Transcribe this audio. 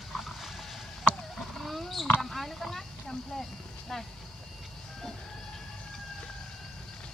ចាំឲ្យនោះកូនណាចាំផ្លែណែ។